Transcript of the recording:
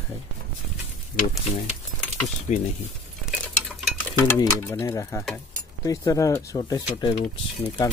है, रूट्स में कुछ भी नहीं, फिर भी ये बने रहा है। तो इस तरह छोटे छोटे रूट्स निकाल।